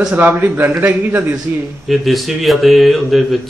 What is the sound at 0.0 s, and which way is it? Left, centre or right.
A man's voice, right.